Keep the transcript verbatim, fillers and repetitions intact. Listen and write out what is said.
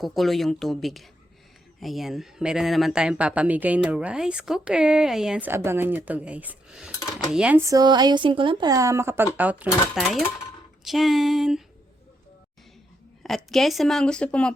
Kukulo yung tubig. Ayan. Mayroon na naman tayong papamigay na rice cooker. Ayan. So, abangan nyo to, guys. Ayan. So, ayusin ko lang para makapag-outro na tayo. Tiyan. At guys, sa mga gusto po.